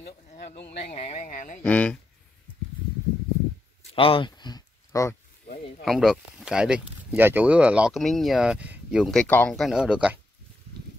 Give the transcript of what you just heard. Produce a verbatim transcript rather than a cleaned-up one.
Đúng đang hàng đang hàng đấy. Ừ. Thôi thôi không được, kệ đi. Giờ chủ yếu là lo cái miếng vườn cây con cái nữa được rồi.